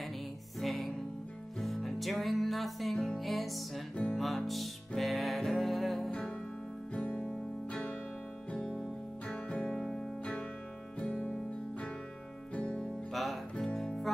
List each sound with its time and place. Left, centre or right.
0.6 s music: centre
6.9 s music: left
9.3 s music: centre
9.7 s music: centre
11.0 s music: left
12.5 s music: centre
13.1 s music: centre